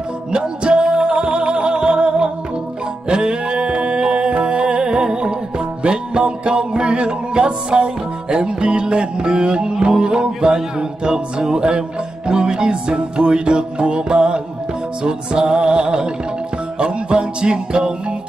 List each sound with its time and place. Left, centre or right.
0.4 s music: right